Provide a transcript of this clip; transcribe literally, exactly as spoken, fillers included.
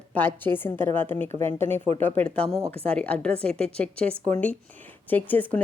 Pack చేసిన తర్వాత మీకు వెంటనే ఫోటో పెడతాము. ఒకసారి అడ్రస్ అయితే చెక్ చేసుకోండి. చెక్ చేసుకున్న.